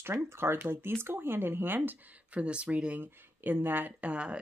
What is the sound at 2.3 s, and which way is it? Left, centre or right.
Speech, right.